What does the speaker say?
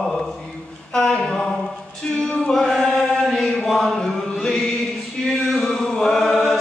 You. Hang on to anyone who leads you.